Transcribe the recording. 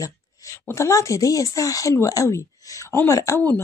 وطلعت هدية ساعة حلوة قوي. عمر أول ما.